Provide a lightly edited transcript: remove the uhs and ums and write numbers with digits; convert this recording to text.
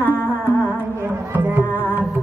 จาก